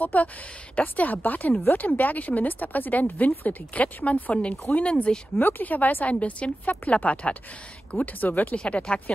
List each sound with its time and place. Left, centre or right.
0.0 s speech: left
5.4 s speech: left
8.5 s speech: left